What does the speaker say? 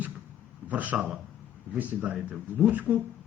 Варшава. Ви сідаєте в Луцьку.